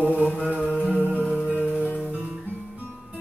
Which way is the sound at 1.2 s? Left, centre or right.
Left.